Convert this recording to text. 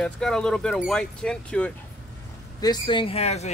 It's got a little bit of white tint to it. This thing has a